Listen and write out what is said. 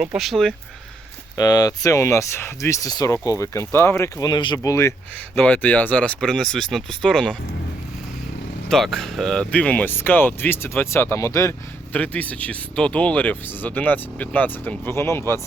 Пошли. Це у нас 240-й кентаврик, вони вже були. Давайте я зараз перенесусь на ту сторону. Так, дивимось, Scout 220 модель, 3100 доларів з 11-15 двигуном.